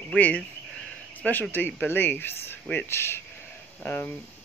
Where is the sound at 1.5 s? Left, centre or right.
Left.